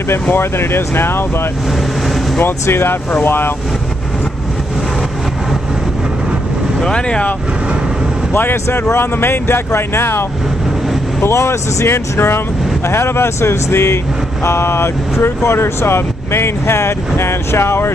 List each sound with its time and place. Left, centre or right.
0.1 s speech: left
2.7 s speech: left
6.8 s speech: centre
8.3 s speech: left